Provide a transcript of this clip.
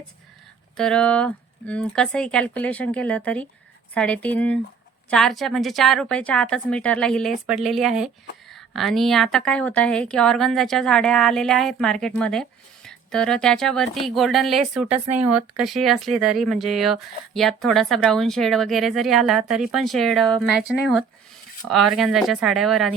तर कसंही कॅल्क्युलेशन केलं तरी 3.5, 4च्या म्हणजे 4 रुपयाच्या आतच मीटरला ही लेस पडलेली आहे. आणि आता काय होत आहे की ऑर्गन्झाच्या साड्या आलेल्या आहेत मार्केटमध्ये, तर त्याच्यावरती गोल्डन लेस सूटच नाही होत कशी असली तरी. म्हणजे यात थोडासा ब्राऊन शेड वगैरे जरी आला तरी पण शेड मॅच नाही होत ऑर्गॅन्झाच्या साड्यावर. आणि